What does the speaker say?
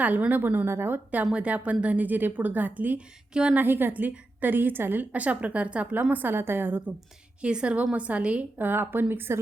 कालवणं बनवणार आहोत. त्यामध्ये आपण धने जिरे पूड घातली किंवा नाही घातली तरीही चालेल. अशा प्रकारचा आपला मसाला तयार होतो. हे सर्व मसाले आपण मिक्सर.